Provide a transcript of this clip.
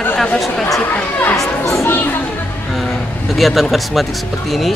Kabar sukacita Kristus. Kegiatan karismatik seperti ini.